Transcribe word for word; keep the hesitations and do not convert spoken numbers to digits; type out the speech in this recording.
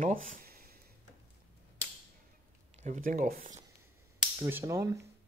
Off, everything off, permission on.